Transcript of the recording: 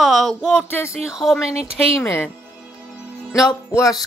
Walt Disney Home Entertainment. Nope, we're.